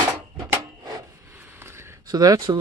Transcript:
So that's a